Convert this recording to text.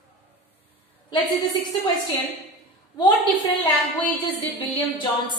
Let's see the sixth question. What different languages did William Jones